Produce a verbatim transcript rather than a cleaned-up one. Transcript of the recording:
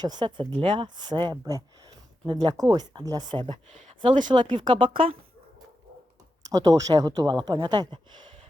Що все це для себе. Не для когось, а для себе. Залишила пів кабака, отого, що я готувала, пам'ятаєте?